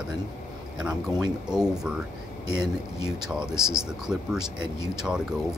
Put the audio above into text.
And I'm going over in Utah. This is the Clippers and Utah to go over.